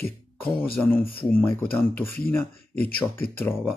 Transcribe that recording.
Che cosa non fu mai cotanto fina e ciò che trova.